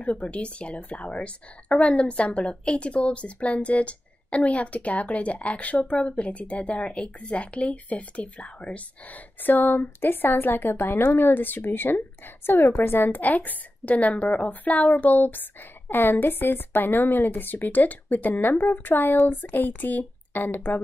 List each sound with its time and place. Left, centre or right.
0.0 s a woman's voice: left